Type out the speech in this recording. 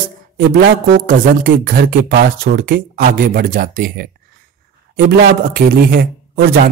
इबला को कजन के घर के पास छोड़ के आगे बढ़ जाते हैं। इबला अब अकेली है और जान।